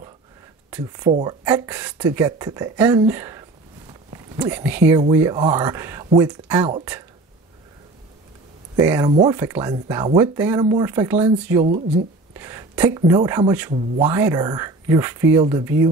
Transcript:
to 4x to get to the end. And here we are without the anamorphic lens. Now with the anamorphic lens, you'll take note how much wider your field of view.